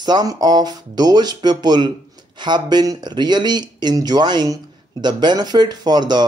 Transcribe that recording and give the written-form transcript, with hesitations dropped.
Some of those people have been really enjoying the benefit for the